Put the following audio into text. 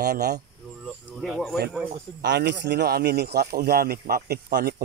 Ha? Anis nino amin ni kato gamit mapit pa ni.